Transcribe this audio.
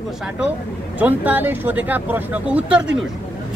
साटो जनताले सोधेका प्रश्नको उत्तर दिनुहोस्।